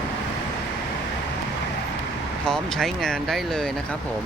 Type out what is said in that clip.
พร้อมใช้งานได้เลยนะครับผม